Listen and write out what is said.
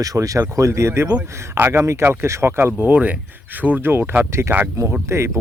সরিষার খৈল দিয়ে দেব। আগামীকালকে সকাল ভোরে সূর্য ওঠার ঠিক আগ মুহূর্তে এই।